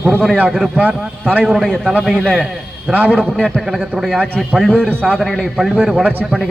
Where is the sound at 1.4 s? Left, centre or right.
Centre.